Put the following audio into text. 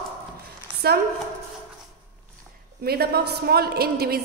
Some made up of small indivisible.